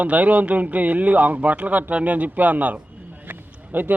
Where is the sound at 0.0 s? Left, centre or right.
Right.